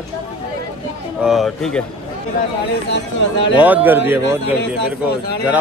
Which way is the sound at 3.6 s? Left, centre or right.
Centre.